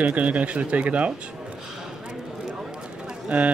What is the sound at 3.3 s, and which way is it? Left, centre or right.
Speech, right.